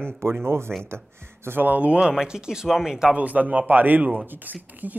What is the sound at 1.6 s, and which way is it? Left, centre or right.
Speech, right.